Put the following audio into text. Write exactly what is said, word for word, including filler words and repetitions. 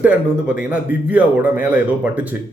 Hand வந்து பார்த்தீங்கன்னா திவ்யாவோட மேலே ஏதோ பட்டுச்சு.